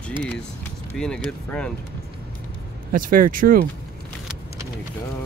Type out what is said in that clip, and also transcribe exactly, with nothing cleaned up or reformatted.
Jeez, just being a good friend. That's very true. There you go.